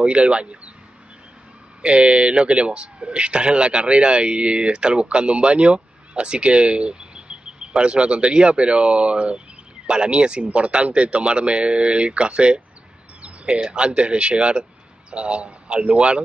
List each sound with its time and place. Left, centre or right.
0.0 s speech: right
1.8 s speech: right